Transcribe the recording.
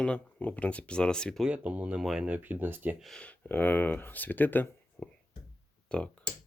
Ну, в принципі, зараз світло є, тому немає необхідності світити. Так.